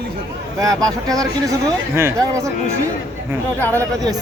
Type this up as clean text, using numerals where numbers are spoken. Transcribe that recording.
62,000 কিনেছিল। 1.5 বছর পুষি, মোটামুটি 2.5 লাখ টাকা দিয়ে।